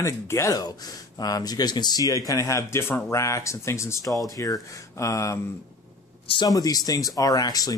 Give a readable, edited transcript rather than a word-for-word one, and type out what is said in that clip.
Of ghetto. As you guys can see, I kind of have different racks and things installed here. Some of these things are actually